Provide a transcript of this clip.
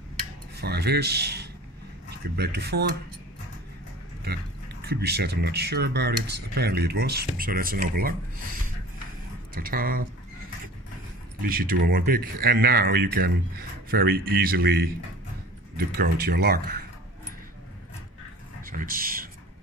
5 is. Let's get back to 4. That could be set, I'm not sure about it. Apparently it was, so that's an open lock. Ta-ta. Lishi 2 and 1 pick. And now you can very easily decode your lock. So it's